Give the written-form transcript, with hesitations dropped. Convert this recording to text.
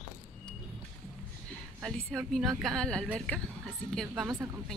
Alicia vino acá a la alberca, así que vamos a acompañar.